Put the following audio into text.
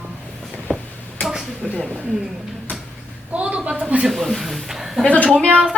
확실히. 이렇게 예뻐요. 꺼도 반짝반짝 거려. 그래서 조명.